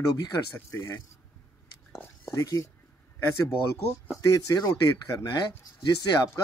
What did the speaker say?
भी कर सकते हैं। देखिए ऐसे बॉल को तेज से रोटेट करना है जिससे आपका।